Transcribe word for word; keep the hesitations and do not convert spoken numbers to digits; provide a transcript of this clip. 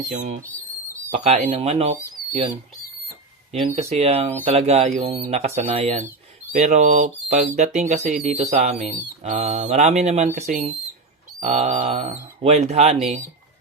Yung pakain ng manok, yun. Yun kasi ang talaga yung nakasanayan. Pero pagdating kasi dito sa amin, ah, marami naman kasing ah, wild honey.